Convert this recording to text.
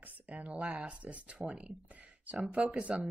and last is 20. So I'm focused on